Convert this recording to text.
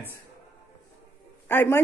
A irmã.